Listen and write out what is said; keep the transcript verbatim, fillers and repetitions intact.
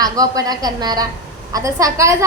आगाऊपणा करणारा. आता सकाळ.